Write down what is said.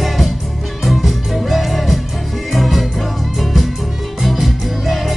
Ready? Here we come.